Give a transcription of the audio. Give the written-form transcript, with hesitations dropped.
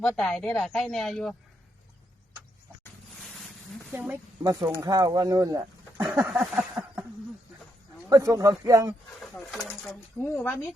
บ่ตายเด้อล่ะใครแน่อยู่ ยังไม่ มาส่งข้าวว่านู่นแหละ มาส่งข้าวเที่ยง เขาเตรียมกันงูว่ามี